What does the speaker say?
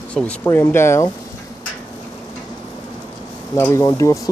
So we spray them down. Now we're going to do a